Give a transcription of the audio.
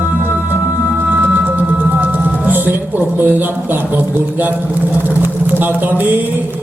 เสียงปรบมือครับกราบขอบคุณครับ เอาตอนนี้